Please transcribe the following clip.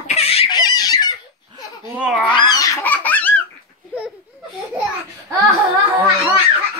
Wow.